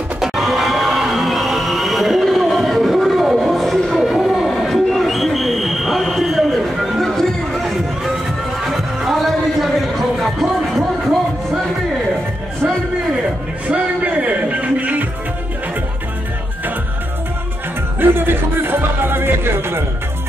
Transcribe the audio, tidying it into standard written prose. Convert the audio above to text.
Here we go, people, here we go. Mosquito, come on, Thomas Willing, Anti-Level, the King. Alla är lika välkomna. Kom, kom, kom, följ med, följ med, följ med. Nu när vi kommer ut på Valhallavägen.